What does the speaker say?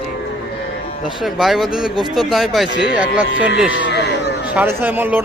দর্শক ভাই বলতেছে গোস্তর দামই পাইছি 1,40,000, 6.5 মণ লোড।